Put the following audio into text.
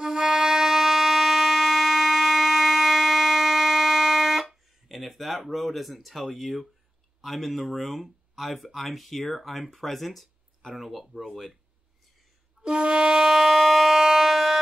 And if that row doesn't tell you, I'm in the room, I'm here, I'm present, I don't know what row would.